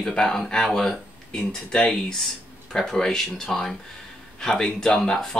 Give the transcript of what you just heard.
About an hour in today's preparation time, having done that.